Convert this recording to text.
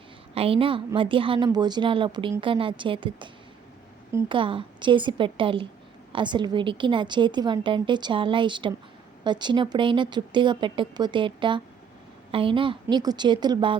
అయినా మధ్యాహ్నం భోజనాలప్పుడు ఇంకా నా చేత ఇంకా చేసి పెట్టాలి. అసలు వీడికి నా చేతి వంట అంటే చాలా ఇష్టం. వచ్చినప్పుడైనా తృప్తిగా పెట్టకపోతే ఎట్టా? అయినా నీకు చేతులు బాగా.